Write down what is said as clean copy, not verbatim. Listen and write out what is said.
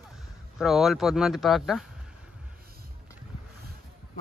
ପୁରା ଅଲ୍ ପଦ୍ମାବତୀ ପାର୍କଟା।